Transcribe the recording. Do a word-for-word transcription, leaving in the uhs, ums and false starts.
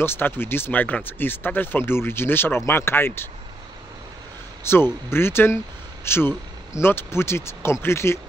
Not start with these migrants. It started from the origination of mankind. So Britain should not put it completely.